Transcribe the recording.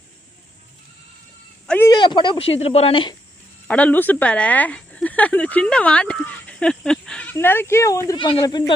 ஐயோ, என் புடவை பிடிச்சி எடுத்துட்டு போகிறானே. அட லூசு பாரு, அந்த சின்ன மாட்டு நிறைய கீழே விழுந்துருப்பாங்களே. பின்பக்கம்.